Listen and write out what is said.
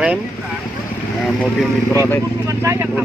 Rem, mobil mikrolet.